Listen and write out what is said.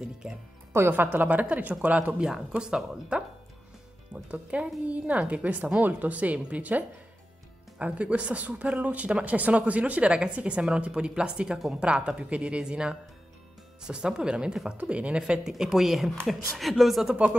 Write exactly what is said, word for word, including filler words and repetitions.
Di che. Poi ho fatto la barretta di cioccolato bianco stavolta, molto carina, anche questa molto semplice, anche questa super lucida, ma cioè sono così lucide, ragazzi, che sembrano tipo di plastica comprata più che di resina. Questo stampo è veramente fatto bene, in effetti, e poi eh, l'ho usato poco.